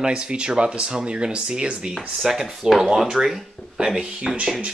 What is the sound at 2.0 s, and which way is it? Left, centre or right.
Speech, centre.